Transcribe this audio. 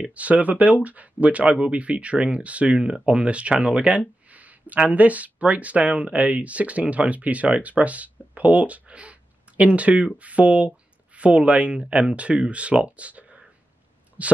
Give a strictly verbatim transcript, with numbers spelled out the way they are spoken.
Server build, which I will be featuring soon on this channel again. And this breaks down a sixteen times P C I Express port into four four-lane M two slots.